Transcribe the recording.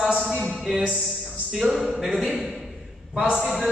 Positive is still negative. Positive.